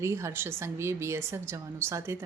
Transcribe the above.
હર્ષ સંઘવીએ BSF જવાનો સાથે.